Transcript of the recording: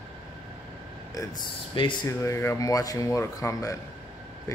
It's basically like I'm watching Mortal Kombat.